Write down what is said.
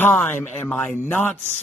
Time am I not